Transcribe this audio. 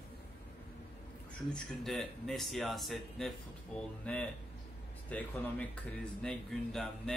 Şu 3 günde ne siyaset, ne futbol, ne işte ekonomik kriz, ne gündem, ne